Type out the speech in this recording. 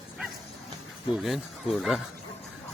Bugün burada.